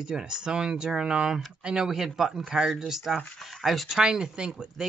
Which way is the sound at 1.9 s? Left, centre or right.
Centre.